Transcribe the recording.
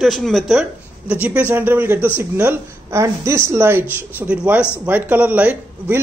Method, the GPS antenna will get the signal and this light, so the white color light will